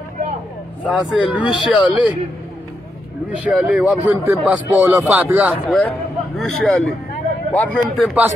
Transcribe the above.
Sa se Louis Sherley. Louis Sherley, w ap jwenn tenb paspò w lan fatra, wè. Louis Sherley. W ap jwenn tenb paspò.